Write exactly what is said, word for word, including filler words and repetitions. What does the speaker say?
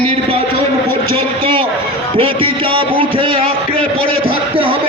নির্বাচন পর্যন্ত প্রতিটা বুথে আঁকড়ে পড়ে থাকতে হবে।